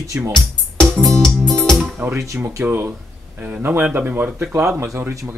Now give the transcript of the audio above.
Ritmo. É um ritmo que eu não é da memória do teclado, mas é um ritmo que